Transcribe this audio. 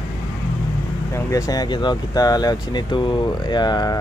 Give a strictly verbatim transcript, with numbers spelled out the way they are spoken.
Yang biasanya kita kita lewat sini tuh ya.